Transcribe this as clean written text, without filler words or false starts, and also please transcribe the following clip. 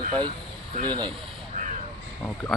539. Okay.